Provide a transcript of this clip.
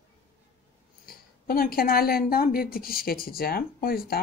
Bunun kenarlarından bir dikiş geçeceğim. O yüzden